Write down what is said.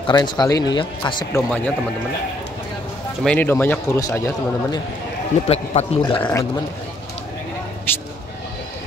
Keren sekali ini ya, kasep dombanya teman-teman. Cuma ini dombanya kurus aja teman-teman ya. Ini plek 4 muda teman-teman.